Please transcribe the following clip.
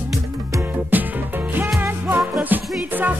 Can't walk the streets of